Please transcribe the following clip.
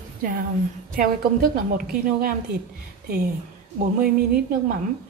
Theo cái công thức là 1 kg thịt thì 40 ml nước mắm.